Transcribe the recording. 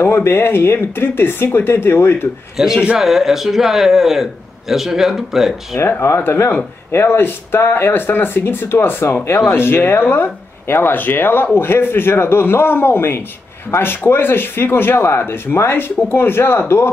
Uma BRM 3588. Essa já é duplex. É, ó, tá vendo? Ela está na seguinte situação. Ela gela o refrigerador normalmente. As coisas ficam geladas, mas o congelador